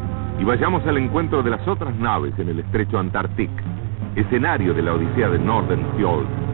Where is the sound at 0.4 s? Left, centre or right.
Left.